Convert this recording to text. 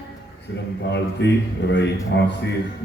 சிரம் தாழ்த்தி இறை ஆசீர்.